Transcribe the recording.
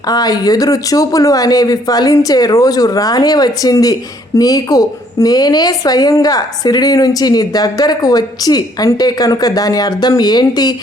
ఆ ఎదురు చూపులు అనేవి ఫలించే రోజు రానే వచ్చింది. నీకు నేనే స్వయంగా షిరిడి నుంచి నీ దగ్గరకు వచ్చి అంటే కనుక దాని అర్థం ఏంటి?